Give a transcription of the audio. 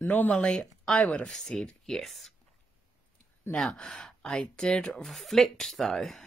Normally, I would have said yes. Now, I did reflect though,